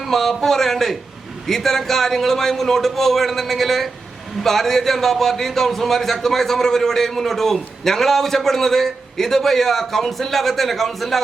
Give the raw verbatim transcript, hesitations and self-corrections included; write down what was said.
മാപ്പ് പറയാണ്ട് ഇത്തരം കാര്യങ്ങളുമായി മുന്നോട്ട് പോവുകയാണെന്നുണ്ടെങ്കിൽ ഭാരതീയ ജനതാ പാർട്ടിയും കൗൺസിലർമാരും ശക്തമായ സമരപരിപാടിയായി മുന്നോട്ട് പോകും. ഞങ്ങൾ ആവശ്യപ്പെടുന്നത് ഇത് കൗൺസിലിനകത്ത് തന്നെ കൗൺസിലിനകത്ത്.